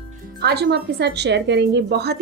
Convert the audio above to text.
आज हम आपके साथ शेयर करेंगे बहुत